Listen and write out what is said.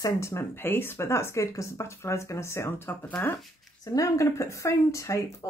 Sentiment piece, but that's good because the butterfly is going to sit on top of that. So now I'm going to put foam tape.